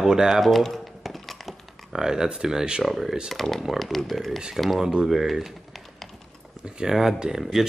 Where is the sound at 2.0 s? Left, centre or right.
Centre.